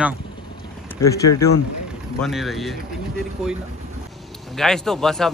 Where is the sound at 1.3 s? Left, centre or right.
Left.